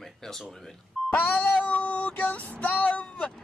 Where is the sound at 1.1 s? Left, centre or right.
Left.